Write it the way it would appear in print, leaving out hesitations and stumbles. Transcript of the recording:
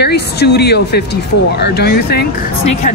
Very Studio 54, don't you think? Snakehead.